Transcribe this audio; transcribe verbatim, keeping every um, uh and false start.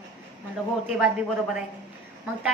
म्हणलं हो, ते बात बी बरोबर आहे. मग त्या.